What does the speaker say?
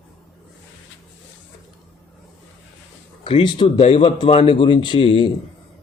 క్రీస్తు దైవత్వాన్ని గురించి.